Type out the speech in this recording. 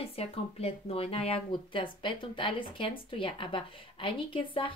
Ist ja komplett neu. Naja gut, das Bett und alles kennst du ja, aber einige Sachen.